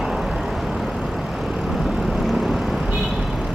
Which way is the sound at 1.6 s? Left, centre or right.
Centre.